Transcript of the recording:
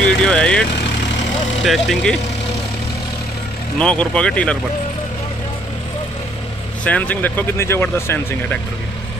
Video है ये testing की 9 खुरपा के टीलर पर। सेंसिंग देखो कितनी जबरदस्त सेंसिंग है ट्रैक्टर की।